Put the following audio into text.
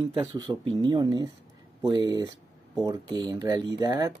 Sus opiniones, pues porque en realidad